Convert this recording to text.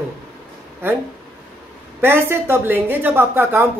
And पैसे तब लेंगे जब आपका काम।